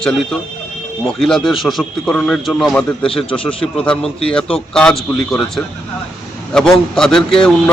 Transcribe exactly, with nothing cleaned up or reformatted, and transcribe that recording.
চালিত মহিলাদের সশক্তিকরণের জন্য আমাদের দেশের যশস্বী প্রধানমন্ত্রী এত কাজগুলি করেছেন এবং তাদেরকে উন্নয়ন।